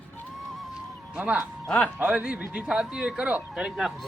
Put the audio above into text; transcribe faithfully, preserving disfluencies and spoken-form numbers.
મામા. હા. હવે જે વિધિ થતી એ કરો. કરી જ નાખું.